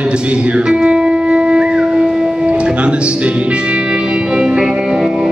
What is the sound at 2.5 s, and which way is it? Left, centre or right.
Music, right.